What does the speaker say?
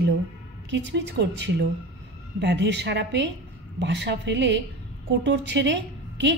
কিচমিচ করছিল। ব্যাধের সাড়া পেয়ে বাসা ফেলে কোটর ছেড়ে কে